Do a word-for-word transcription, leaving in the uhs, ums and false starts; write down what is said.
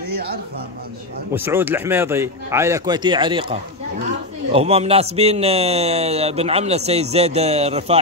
وسعود الحميضي، عائلة كويتيه عريقة. وهم مناسبين آه، بن عمنا السيد زيد الرفاعي.